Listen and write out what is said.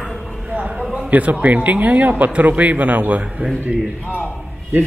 ये सब पेंटिंग है या पत्थरों पे ही बना हुआ है? पेंटिंग है।